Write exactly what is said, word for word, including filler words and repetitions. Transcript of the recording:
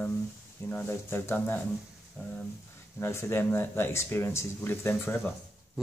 You know, they've, they've done that, and um, you know, for them that, that experience is, will live them forever.